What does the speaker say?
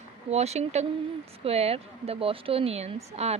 Washington Square, the Bostonians are.